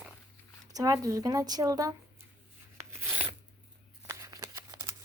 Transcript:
Bu sefer düzgün açıldı.